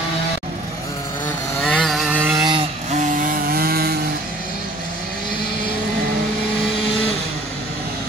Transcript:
(no speech)